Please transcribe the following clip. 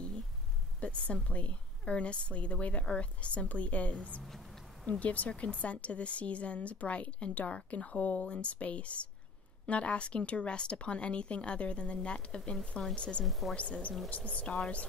But simply, earnestly, the way the earth simply is, and gives her consent to the seasons, bright and dark and whole in space, not asking to rest upon anything other than the net of influences and forces in which the stars.